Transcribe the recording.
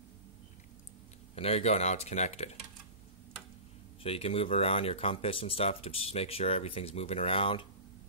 And there you go, now it's connected. So you can move around your compass and stuff to just make sure everything's moving around.